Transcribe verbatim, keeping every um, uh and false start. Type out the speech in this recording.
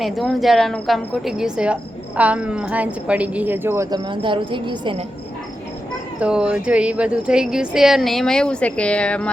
ધૂણજારાનું કામ ખૂટી ગયું છે. આમ હાંજ પડી ગઈ છે, જુઓ તમે, અંધારું થઈ ગયું છે ને. તો જો એ બધું થઈ ગયું છે અને એમાં એવું છે કે.